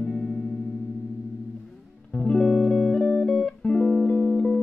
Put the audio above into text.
(no speech)